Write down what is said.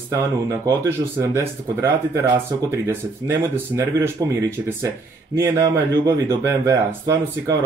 Stanu na Kotežu, 70 kvadrata i terasa oko 30. Nemoj da se nerviraš, pomirit ćete se. Nije nama ljubavi do BMW-a, stvarno si kao